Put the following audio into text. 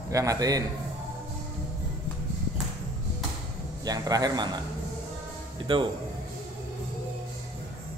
Ya, matiin. Yang terakhir mana? Itu.